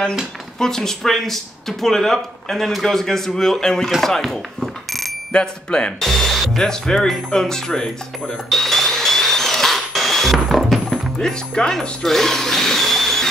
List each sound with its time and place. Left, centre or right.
0.6 s speech: centre
3.9 s alarm: centre
5.3 s speech: centre
5.9 s music: centre